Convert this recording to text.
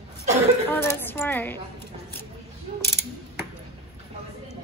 Oh, that's smart.